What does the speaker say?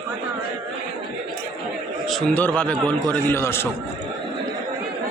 সুন্দরভাবে গোল করে দিল দর্শক।